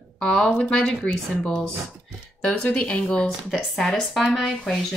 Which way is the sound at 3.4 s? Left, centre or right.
Centre.